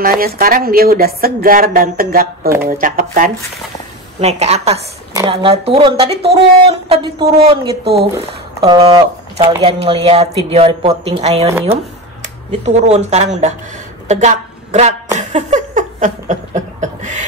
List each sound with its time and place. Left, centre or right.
0.0 s speech: right
9.4 s speech: centre
9.8 s a woman's voice: right
15.1 s a sound: right